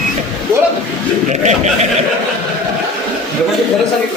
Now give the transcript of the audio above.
बोला. म्हणजे खरं सांगितलं.